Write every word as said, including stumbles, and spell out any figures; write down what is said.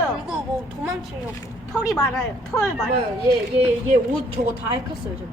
이거 뭐 도망치려고. 털이 많아요. 털 많아요. 얘 얘 얘 옷 저거 다 핥았어요. 저거.